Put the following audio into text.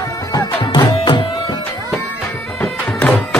(no speech)